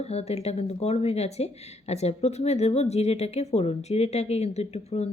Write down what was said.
সাদা তেলটা কিন্তু গরম হয়ে গেছে। আচ্ছা, প্রথমে দেবো জিরেটাকে ফোড়ন। জিরেটাকে কিন্তু একটু ফোড়ন।